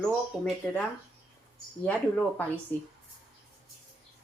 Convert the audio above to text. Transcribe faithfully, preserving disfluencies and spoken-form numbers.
L'eau pour mettre dedans. Il y a de l'eau par ici.